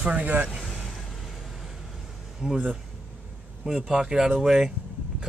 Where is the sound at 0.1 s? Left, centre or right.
Right.